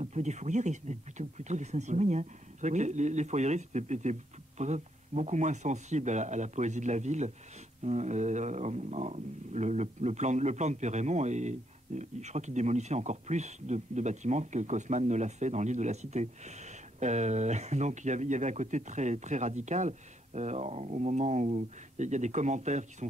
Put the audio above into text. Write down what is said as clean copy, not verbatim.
Un peu des fouriéristes, mais plutôt des Saint-Simoniens. C'est vrai que les fouriéristes étaient peut-être beaucoup moins sensibles à la poésie de la ville. Le plan de Pérémont, et je crois qu'il démolissait encore plus de bâtiments que Haussmann ne l'a fait dans l'île de la Cité. Donc il y avait un côté très, très radical. Au moment où il y a des commentaires qui sont